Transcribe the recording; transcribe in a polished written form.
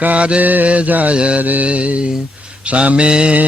કરે જાય રે. સામે.